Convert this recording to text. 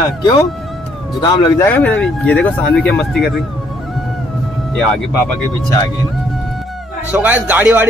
क्यों जुकाम लग जाएगा मेरा भी। ये देखो सानवी क्या मस्ती कर रही, ये आगे पापा के पीछे आ गए ना। सो गाइस गाड़ी वाड़ी।